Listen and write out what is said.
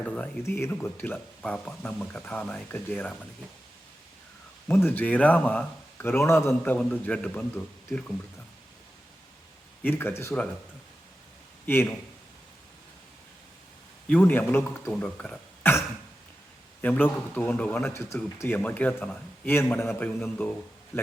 ಇದು ಏನು ಗೊತ್ತಿಲ್ಲ ಪಾಪ ನಮ್ಮ ಕಥಾನಾಯಕ ಜಯರಾಮನಿಗೆ. ಮುಂದೆ ಜಯರಾಮ ಕರೋನಾದಂಥ ಒಂದು ಜಡ್ಡು ಬಂದು ತೀರ್ಕೊಂಡ್ಬಿಡ್ತಾನೆ. ಇಲ್ಲಿ ಕತೆ ಶುರುವಾಗತ್ತೆ. ಏನು, ಇವನು ಯಮಲೋಕಕ್ಕೆ ತೊಗೊಂಡೋಗ್ಕಾರ. ಯಮಲೋಕಕ್ಕೆ ತೊಗೊಂಡೋಗೋಣ ಚಿತ್ರಗುಪ್ತ ಯಮ ಕೇಳ್ತಾನ, ಏನು ಮಾಡ್ಯಾನಪ್ಪ ಇವನೊಂದು.